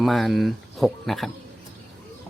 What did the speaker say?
มาณ 6 นะครับ